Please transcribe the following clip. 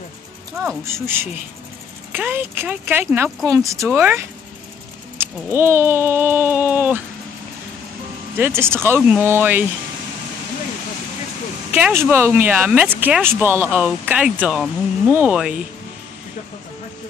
Oh, sushi. Kijk, kijk, kijk. Nou komt het hoor. Oh. Dit is toch ook mooi. Kerstboom, ja. Met kerstballen ook. Kijk dan, hoe mooi.